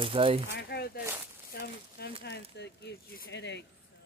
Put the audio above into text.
I heard that sometimes that gives you headaches.